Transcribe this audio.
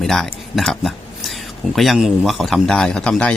ไม่ได้นะครับนะ ผมก็ยังงงว่าเขาทำได้